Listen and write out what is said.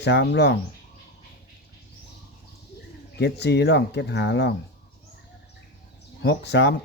3 ร่อง 74 ร่อง 75 ร่อง 63